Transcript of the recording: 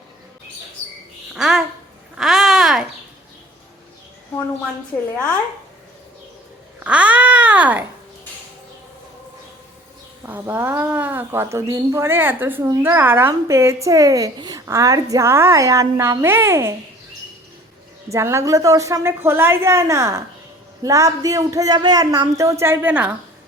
আয় আয় হনুমান ছেলে, আয় আয়। বাবা, কতদিন পরে এত সুন্দর আরাম পেয়েছে। আর যায় আর নামে, জানলাগুলো তো ওর সামনে খোলাই যায় না, লাফ দিয়ে উঠে যাবে আর নামতেও চাইবে না।